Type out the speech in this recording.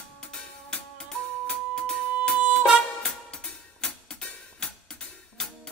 (no speech)